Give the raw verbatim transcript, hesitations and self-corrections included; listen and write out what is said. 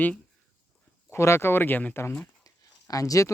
खुराकावर घ्या मित्रांनो. आणि जे.